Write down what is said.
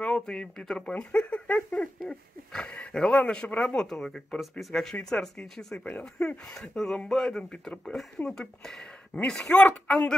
Out и Питер Пен. Главное, чтобы работало, как по расписанию, как швейцарские часы, понятно? Там Байден, Питер Пен. Ну ты... Мисс Хёрд.